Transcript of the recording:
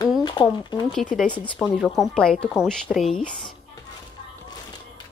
Um kit desse disponível completo com os três.